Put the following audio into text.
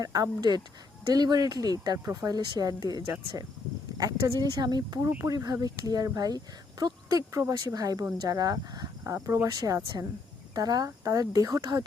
Update deliberately তার প্রোফাইলে share দিয়ে যাচ্ছে। একটা জিনিস আমি পুরোপুরিভাবে ক্লিয়ার ভাই, প্রত্যেক প্রবাসী ভাই বোন যারা প্রবাসে আছেন, তারা তাদের দেহটা হয়তো।